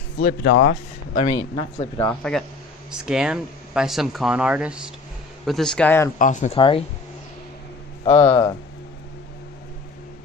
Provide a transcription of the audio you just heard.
Flipped off. I mean, not flipped off. I got scammed by some con artist with this guy off Mercari.